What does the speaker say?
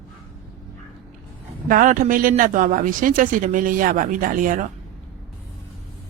ဒါကတော့ထမင်းလေးနှက်သွားပါပြီရှင်။ကြက်စီထမင်းလေးရပါပြီဒါလေးကတော့။